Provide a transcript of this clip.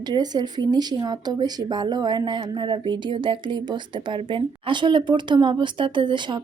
ড্রেসের ফিনিশিং অত বেশি ভালো হয় না, আপনারা ভিডিও দেখলেই বুঝতে পারবেন। আসলে প্রথম অবস্থাতে যে সব।